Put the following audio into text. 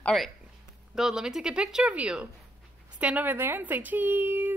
All right, Gold, let me take a picture of you. Stand over there and say cheese.